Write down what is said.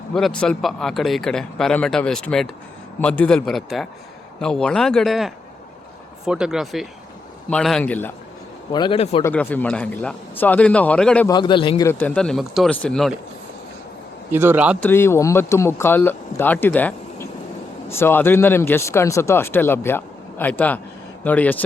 ಬರುತ್ತೆ ಸ್ವಲ್ಪ ಆ ಕಡೆ ಈ ಕಡೆ, ಪ್ಯಾರಾಮೆಟಾ ವೆಸ್ಟ್ಮೇಡ್ ಮಧ್ಯದಲ್ಲಿ ಬರುತ್ತೆ. ನಾವು ಒಳಗಡೆ ಫೋಟೋಗ್ರಫಿ ಮಾಡೋ ಹಾಗಿಲ್ಲ, ಒಳಗಡೆ ಫೋಟೋಗ್ರಫಿ ಮಾಡೋ ಹಾಗಿಲ್ಲ. ಸೊ ಅದರಿಂದ ಹೊರಗಡೆ ಭಾಗದಲ್ಲಿ ಹೆಂಗಿರುತ್ತೆ ಅಂತ ನಿಮಗೆ ತೋರಿಸ್ತೀನಿ ನೋಡಿ. ಇದು ರಾತ್ರಿ 9:45 ದಾಟಿದೆ. ಸೊ ಅದರಿಂದ ನಿಮ್ಗೆ ಎಷ್ಟು ಕಾಣಿಸುತ್ತೋ ಅಷ್ಟೇ ಲಭ್ಯ, ಆಯಿತಾ? ನೋಡಿ ಎಷ್ಟು.